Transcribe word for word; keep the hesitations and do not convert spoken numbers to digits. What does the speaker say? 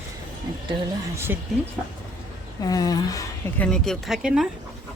একটা হলো হাঁসের ডিম। এখানে কেউ থাকে না।